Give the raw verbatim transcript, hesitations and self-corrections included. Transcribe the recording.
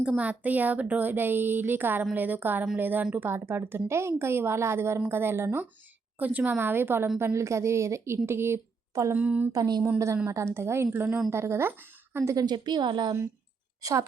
ఇంకా మా అత్తయ్య డైలీ కారం లేదు కారం లేదు అంటూ పాట పాడుతుంటే, ఇంకా ఇవాళ ఆదివారం కదా వెళ్ళను. కొంచెం మా మావయ్య పొలం పనులకి అది ఇంటికి పొలం పని ఏమి ఉండదు అనమాట అంతగా, ఇంట్లోనే ఉంటారు కదా, అందుకని చెప్పి ఇవాళ షాప్.